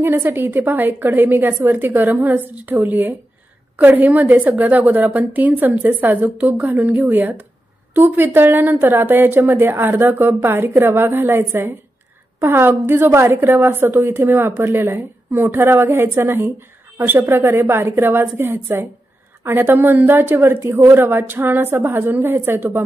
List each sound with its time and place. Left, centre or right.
0.0 s a woman's voice: right